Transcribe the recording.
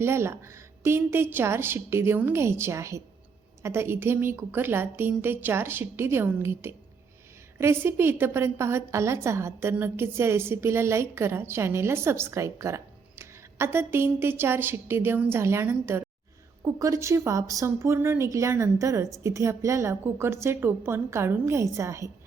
आपल्याला 3 ते 4 शिट्टी देऊन घ्यायची आहेत. आता इथे मी कुकरला 3 ते 4 शिट्टी देऊन घेते. रेसिपी इथंपर्यंत पाहत आलाच आहात तर नक्कीच या रेसिपीला लाईक करा, चॅनेलला सबस्क्राईब करा. आता 3 ते 4 शिट्टी देऊन झाल्यानंतर कुकरची वाफ संपूर्ण निघाल्यानंतरच इथे आपल्याला कुकरचे टोपण काढून घ्यायचं आहे.